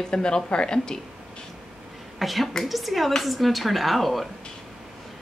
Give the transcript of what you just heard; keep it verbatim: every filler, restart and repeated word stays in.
The middle part empty. I can't wait to see how this is gonna turn out.